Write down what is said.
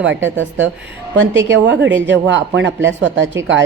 वाटत असतं. पण ते केव्हा घडेल? जेव्हा आपण आपल्या स्वतःची काळजी.